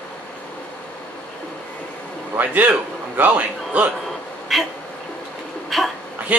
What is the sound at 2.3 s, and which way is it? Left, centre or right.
A man's voice, right.